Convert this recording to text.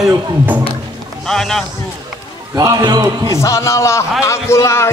Gayoku. Tanahku. Gayoku. Di sanalah aku lahir.